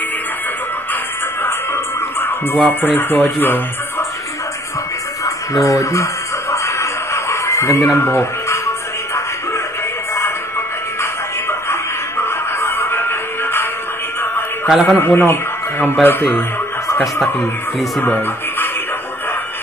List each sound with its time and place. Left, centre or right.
1.4 s a sound: left
2.8 s speech: left
5.2 s speech: left
6.5 s a sound: left
11.0 s music: left
14.7 s a man's voice: centre
15.0 s speech: left
18.0 s speech: left